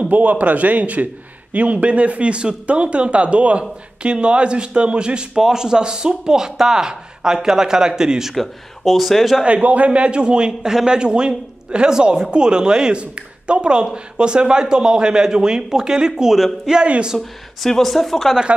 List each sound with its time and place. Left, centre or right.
0.0 s a man's voice: right; by 8.4 s centre
8.4 s speech: centre
9.4 s a man's voice: right; by 16.4 s centre
16.8 s a man's voice: right
17.2 s speech: centre